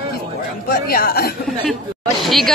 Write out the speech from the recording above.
He's boring, but yeah. ಈಗ.